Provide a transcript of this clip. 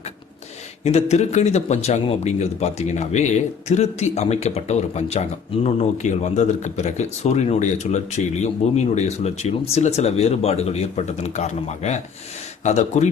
இந்த திருக்கணித பஞ்சாங்கம் அப்படிங்கிறது பார்த்தீங்கன்னாவே திருத்தி அமைக்கப்பட்ட ஒரு பஞ்சாங்கம். நுண்ணோக்கிகள் வந்ததற்கு பிறகு சூரியனுடைய சுழற்சியிலையும் பூமியினுடைய சுழற்சியிலும் சில சில வேறுபாடுகள் ஏற்பட்டதன் காரணமாக அதை